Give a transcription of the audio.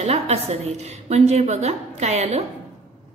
असं राहील. म्हणजे बघा काय आलं.